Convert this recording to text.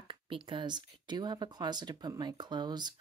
Because I do have a closet to put my clothes.